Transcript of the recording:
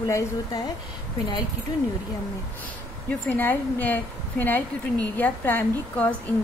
होता है phenyl ketonuria में। जो phenylketonuria primary cause in।